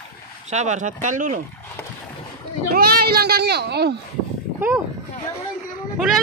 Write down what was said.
Sabar, satu kali dulu. Wah, hilang gangnya. Oh. Udah.